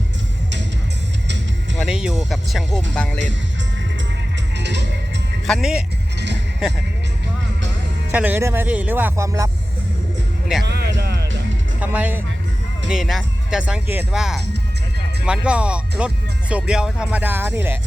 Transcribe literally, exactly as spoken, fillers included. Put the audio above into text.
วันนี้อยู่กับช่างอุ้มบางเลน คันนี้ เฉลยได้ไหมพี่ หรือว่าความลับ เนี่ย ได้ได้ได้ ทำไมนี่นะ จะสังเกตว่ามันก็รถสูบเดียวธรรมดานี่แหละ